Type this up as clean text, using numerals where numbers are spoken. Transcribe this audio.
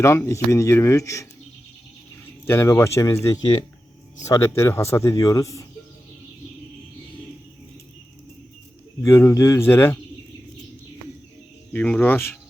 Haziran 2023 deneme bahçemizdeki salepleri hasat ediyoruz. Görüldüğü üzere yumrular.